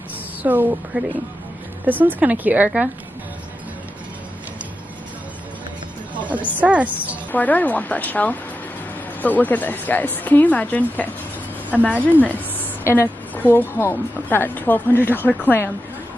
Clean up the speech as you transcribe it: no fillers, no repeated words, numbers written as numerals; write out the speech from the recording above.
So pretty. This one's kind of cute, Erica. Obsessed. Why do I want that shell? But look at this, guys. Can you imagine? Okay. Imagine this in a cool home, that $1,200 clam.